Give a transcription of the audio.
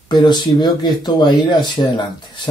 Pero sí veo que esto va a ir hacia adelante.